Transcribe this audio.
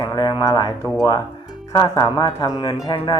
ข็งแรงมาหลายตัว ข้าสามารถทำเงินแท่งได้